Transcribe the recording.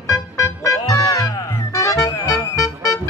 Bora! Bora!